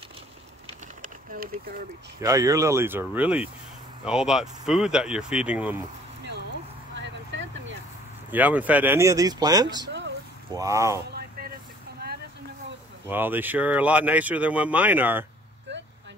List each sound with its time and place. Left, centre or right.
1.0 s a sound: right
2.2 s speech: centre
7.0 s vehicle: right
8.3 s speech: centre
9.8 s a sound: right
10.5 s speech: centre
11.1 s vehicle: right
13.1 s speech: centre
15.7 s vehicle: right